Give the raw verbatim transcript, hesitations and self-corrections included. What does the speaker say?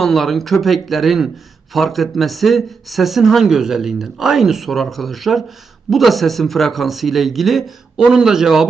Hayvanların, köpeklerin fark etmesi sesin hangi özelliğinden? Aynı soru arkadaşlar. Bu da sesin frekansı ile ilgili. Onun da cevabı.